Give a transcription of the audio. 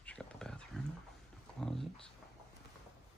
Check out the bathroom, the closet.